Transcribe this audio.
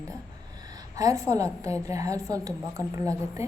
Hair fall ಆಗ್ತಾಯಿದ್ರೆ hair fall ತುಂಬ control ಆಗುತ್ತೆ.